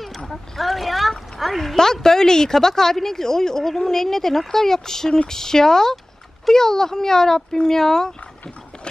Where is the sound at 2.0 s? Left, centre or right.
Centre.